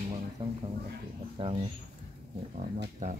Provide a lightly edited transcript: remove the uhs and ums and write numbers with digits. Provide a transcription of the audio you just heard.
Dhammaṃ saṅghaṃ atimattāṃ amata.